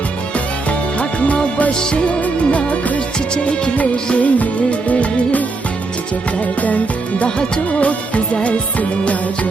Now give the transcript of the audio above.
Takma başına kır çiçeklerini, çiçeklerden daha çok güzelsin yarim.